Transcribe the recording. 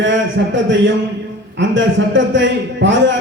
சட்டத்தையும் அந்த சட்டத்தை பாதுகாக்க.